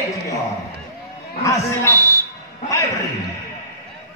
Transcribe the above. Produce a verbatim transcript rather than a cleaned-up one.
Junior. Masih Febri.